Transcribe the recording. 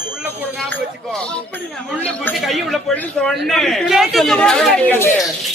உள்ள போட ஞாபகம் வச்சுக்கோ. முள்ளு குத்தி கையை உள்ள போயிட்டு சொன்னேன். கேட்டுங்க.